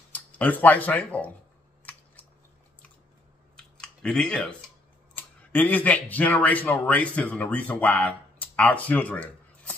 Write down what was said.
It's quite shameful. It is. It is that generational racism, the reason why our children